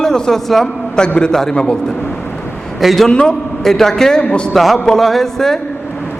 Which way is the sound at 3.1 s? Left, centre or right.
Centre.